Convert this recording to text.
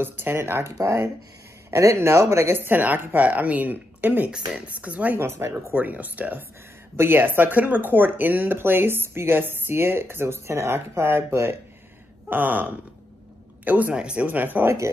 Was tenant occupied. I didn't know, but I guess tenant occupied, I mean, it makes sense because why you want somebody recording your stuff? But yeah, so I couldn't record in the place for you guys to see it because it was tenant occupied, but it was nice. It was nice. I like it.